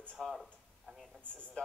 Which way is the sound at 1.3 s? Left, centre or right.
Left.